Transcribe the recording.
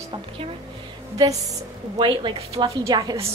Just bump the camera. This white, like, fluffy jacket. This is